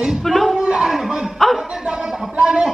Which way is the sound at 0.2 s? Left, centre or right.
Centre.